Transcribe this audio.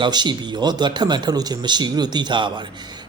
လောက်ရှိပြီးတော့သူကထပ်မံထုတ်လုပ်ခြင်းမရှိဘူးလို့သိထားရပါတယ်။